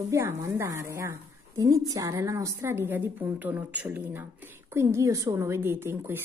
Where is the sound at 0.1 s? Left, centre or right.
Centre.